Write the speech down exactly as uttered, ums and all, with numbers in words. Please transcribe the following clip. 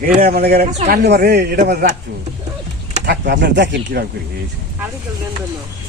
এটা মানে কান্দে পারে, এটা মানে রাখতো থাকতো। আপনার দেখেন কিভাবে করে।